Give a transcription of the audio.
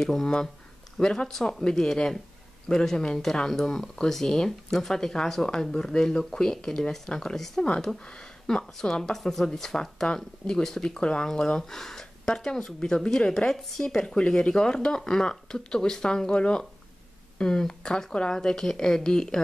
Room. Ve lo faccio vedere velocemente, random, così. Non fate caso al bordello qui che deve essere ancora sistemato, ma sono abbastanza soddisfatta di questo piccolo angolo. Partiamo subito, vi dirò i prezzi per quelli che ricordo, ma tutto quest'angolo calcolate che è di